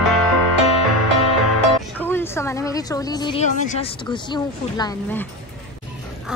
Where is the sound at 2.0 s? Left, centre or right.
Centre.